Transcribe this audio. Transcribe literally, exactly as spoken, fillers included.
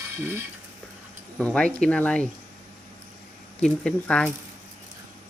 หืม หนูไว้กินอะไร กินเฟรนช์ฟราย